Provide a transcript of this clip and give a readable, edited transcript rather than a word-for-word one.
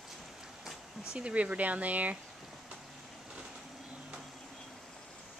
You see the river down there.